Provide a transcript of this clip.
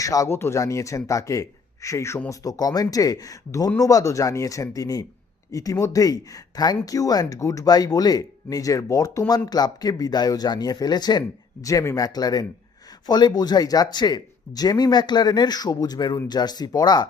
স্বাগত জানিয়েছেন তাকে। সেই সমস্ত কমেন্টে ধন্যবাদও জানিয়েছেন তিনি। ইতিমধ্যেই thank you and good bye বলে নিজের বর্তমান ক্লাবকে বিদায়ও জানিয়ে ফেলেছেন জেমি ম্যাকলারেন। ফলে বোঝাই যাচ্ছে জেমি ম্যাকলারেনের সবুজ মেরুন জার্সি পরা।